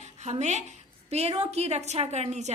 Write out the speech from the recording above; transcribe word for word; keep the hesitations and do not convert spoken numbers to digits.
हमें पेड़ों की रक्षा करनी चाहिए।